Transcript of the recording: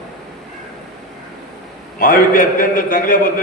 महायुती अत्यंत चांगल्या पद्धतीने.